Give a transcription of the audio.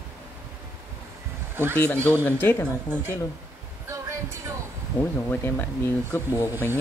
Ulti bạn John gần chết rồi mà không chết luôn. Ôi rồi, tem bạn đi cướp bùa của mình.